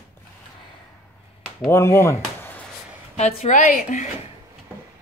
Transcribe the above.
One woman. That's right.